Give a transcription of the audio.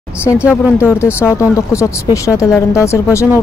Sentyabrın 4-ü saat 19:35 radələrində Azərbaycan.